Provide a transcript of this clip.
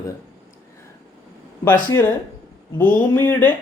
ബഷീർ ഭൂമിയുടെ